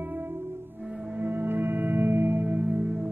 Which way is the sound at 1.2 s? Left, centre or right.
Right.